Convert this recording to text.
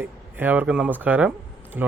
ഏവർക്കും നമസ്കാരം.